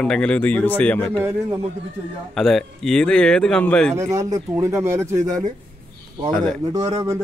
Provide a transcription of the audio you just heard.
ഉണ്ടെങ്കിലും ഇത് യൂസ് ചെയ്യാൻ പറ്റും. നമുക്കിത് ചെയ്യാം. അതെ, ഇത് ഏത് കമ്പ തൂണിന്റെ മേലെ ചെയ്താൽ വളരെ എന്നിട്ട് വരെ.